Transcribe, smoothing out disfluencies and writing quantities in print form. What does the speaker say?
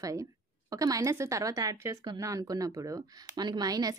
5. Okay, minus తర్వాత add చేసుకుందాం అనుకున్నప్పుడు మనకి మైనస్.